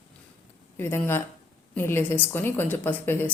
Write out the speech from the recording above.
ఈ విధంగా నీళ్ళు వేసేసుకొని కొంచెం పసుపు.